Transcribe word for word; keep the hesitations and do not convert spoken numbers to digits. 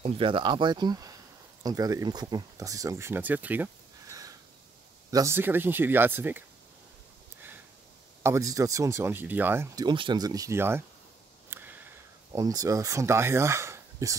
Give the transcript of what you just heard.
Und werde arbeiten und werde eben gucken, dass ich es irgendwie finanziert kriege. Das ist sicherlich nicht der idealste Weg. Aber die Situation ist ja auch nicht ideal. Die Umstände sind nicht ideal. Und äh, von daher ist es